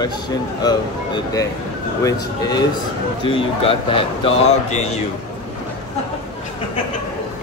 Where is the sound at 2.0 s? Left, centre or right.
Centre.